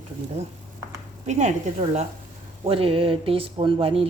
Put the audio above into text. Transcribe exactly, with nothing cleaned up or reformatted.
ഉണ്ട്. പിന്നെ എടുത്തിട്ടുള്ള ഒരു ടീസ്പൂൺ വനില.